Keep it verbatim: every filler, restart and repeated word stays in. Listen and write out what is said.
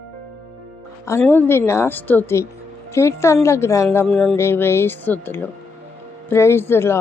అనుదిన స్తుతి. కీర్తనల గ్రంథం నుండి వెయ్యి స్తుతులు. Praise the.